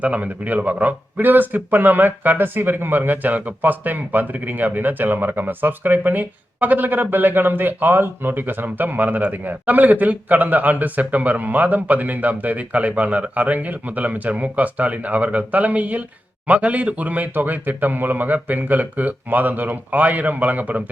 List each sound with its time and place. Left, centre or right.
0.0 s speech: right